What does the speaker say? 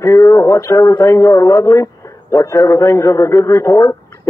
Pure, whatsoever things are lovely, whatsoever things of a good report.